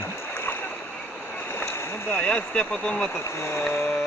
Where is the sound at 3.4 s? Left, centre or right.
Left.